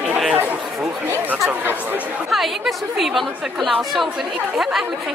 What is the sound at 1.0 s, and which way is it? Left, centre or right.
Chatter, right.